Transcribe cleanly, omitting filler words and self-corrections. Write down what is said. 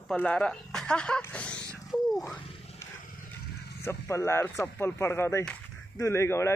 चप्पल लाएर चप्पल लाएर चप्पल पड्काउँदै दुलैगौडा।